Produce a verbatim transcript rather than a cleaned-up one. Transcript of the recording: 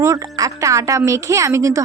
পুরো একটা আটা মেখে আমি কিন্তু।